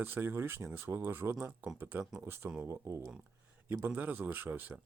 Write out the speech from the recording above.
Це його рішення не схвалила жодна компетентна установа ОУН. І Бандера залишався.